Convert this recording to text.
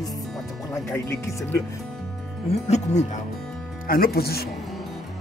This particular guy, like look me now. I no position.